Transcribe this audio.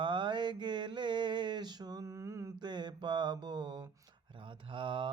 গেলে শুনতে পাবো রাধা।